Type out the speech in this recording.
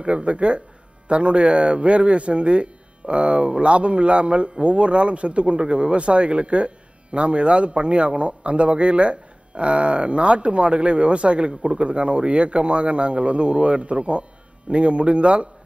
இருக்கிறதுக்கு தன்னுடைய வேர்வையை சிந்தி லாபம் இல்லாமல் ஒவ்வொரு நாளும் செத்து கொண்டிருக்க விவசாயிகளுக்கு நாம் ஏதாவது பண்ணி ஆகணும். அந்த வகையில் நாட்டு மாடுகளை விவசாயிகளுக்கு கொடுக்கறதுக்கான ஒரு இயக்கமாக நாங்கள் வந்து உருவாக எடுத்திருக்கோம். நீங்கள் முடிந்தால்